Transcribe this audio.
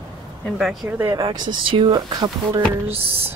And back here they have access to cup holders.